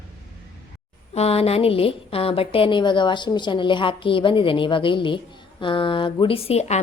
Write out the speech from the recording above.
ನಾನಿಲ್ಲಿ ಬಟ್ಟೆಯನ್ನು ಇವಾಗ ವಾಷಿಂಗ್ ಮಿಷನಲ್ಲಿ ಹಾಕಿ ಬಂದಿದ್ದೇನೆ. ಇವಾಗ ಇಲ್ಲಿ ಗುಡಿಸಿ.